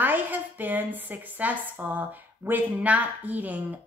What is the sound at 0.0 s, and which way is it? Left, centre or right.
A woman's voice, right.